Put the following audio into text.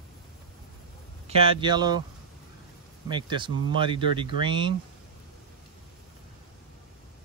Cad yellow, make this muddy, dirty green.